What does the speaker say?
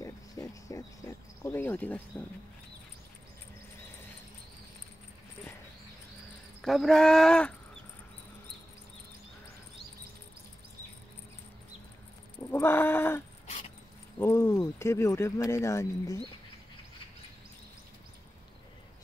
샥샥샥. 꼬맹이 어디 갔어? 까불아! 고구마! 오우, 데비 오랜만에 나왔는데.